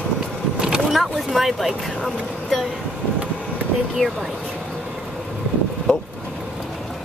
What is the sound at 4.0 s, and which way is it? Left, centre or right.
Speech, centre.